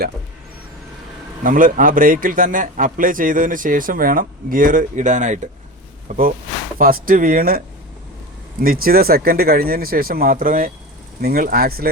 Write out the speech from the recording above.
നമ്മൾ ആ ബ്രേക്കിൽ തന്നെ അപ്ലൈ ചെയ്തതിന് ശേഷം വേണം ഗിയർ ഇടാനായിട്ട്. അപ്പോൾ ഫസ്റ്റ് വീണ് നിശ്ചിത സെക്കൻഡ് കഴിഞ്ഞതിന് ശേഷം മാത്രമേ നിങ്ങൾ.